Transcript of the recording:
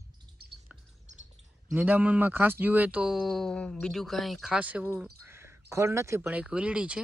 નિદામણમાં ખાસ જુએ તો બીજું કાંઈ ખાસ એવું ખડ નથી, પણ એક વેલડી છે.